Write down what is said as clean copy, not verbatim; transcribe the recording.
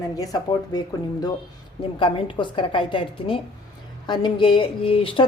ನನಗೆ ಸಪೋರ್ಟ್ ಬೇಕು ನಿಮ್ಮದು. ನಿಮ್ಮ ಕಮೆಂಟ್ಗೋಸ್ಕರ ಕಾಯ್ತಾ ಇರ್ತೀನಿ. ನಿಮಗೆ ಈ ಇಷ್ಟೊತ್ತು.